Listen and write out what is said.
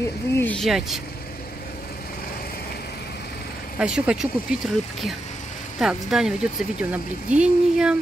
Выезжать. А еще хочу купить рыбки. Так, в здании ведется видеонаблюдение.